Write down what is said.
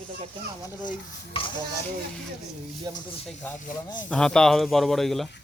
আমাদের ওই ইন্ডিয়ার মতন সেই ঘাসগুলো না। হ্যাঁ, তা হবে, বড় বড় এগুলো।